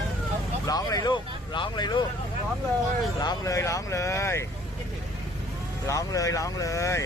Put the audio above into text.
ร้องเลยลูกร้องเลยลูก ร้องเลย ร้องเลยร้องเลย ร้องเลยร้องเลย